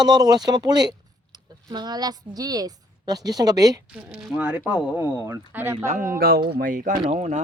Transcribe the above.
Ano oras ka mapuli? Mga alas 10. Alas 10 ng gabi? Mga ari pa, oo. May langgaw, may kano na.